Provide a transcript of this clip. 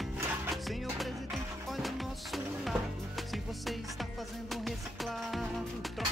Senhor presidente, olha o nosso lado. Se você está fazendo um reciclado, troca.